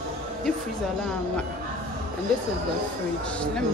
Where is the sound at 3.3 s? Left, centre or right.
Centre.